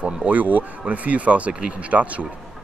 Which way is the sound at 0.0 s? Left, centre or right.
Right.